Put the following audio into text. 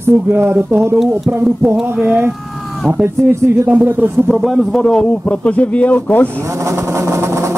Do toho jdou opravdu po hlavě. A teď si myslím, že tam bude trošku problém s vodou, protože vyjel koš.